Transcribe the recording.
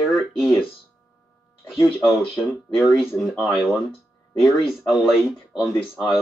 There is huge ocean, there is an island, there is a lake on this island.